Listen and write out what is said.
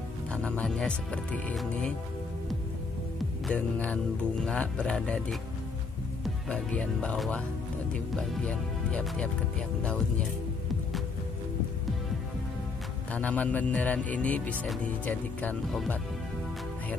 Tanamannya seperti ini, dengan bunga berada di bagian bawah atau di bagian tiap-tiap ketiak daunnya. Tanaman meniran ini bisa dijadikan obat.